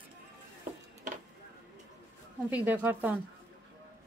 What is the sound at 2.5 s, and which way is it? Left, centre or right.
Speech, centre.